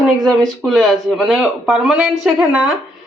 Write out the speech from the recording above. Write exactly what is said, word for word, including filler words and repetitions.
Exam স্কুলে আছে, মানে পার্মানেন্ট শেখে না।